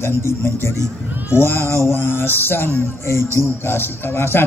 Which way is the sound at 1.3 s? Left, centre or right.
Left.